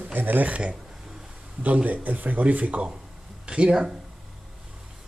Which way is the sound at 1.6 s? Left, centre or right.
Right.